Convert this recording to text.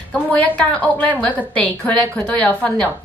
咁每一間屋咧，每一個地區咧，佢都有分由。